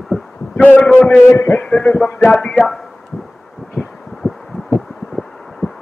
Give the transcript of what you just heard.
जो इन्होंने एक घंटे में समझा दिया।